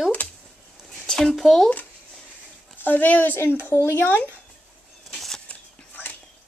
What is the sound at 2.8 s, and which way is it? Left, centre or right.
Speech, left.